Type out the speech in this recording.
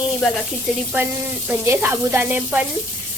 बघा, खिचडी पण म्हणजे साबुदाणे पण.